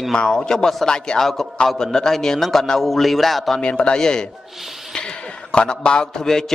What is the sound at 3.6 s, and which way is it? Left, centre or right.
A man's voice, centre.